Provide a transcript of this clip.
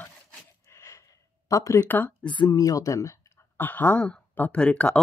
Papryka z miodem. Aha, papryka.